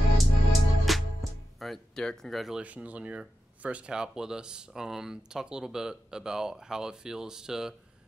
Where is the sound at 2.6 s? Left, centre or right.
Right.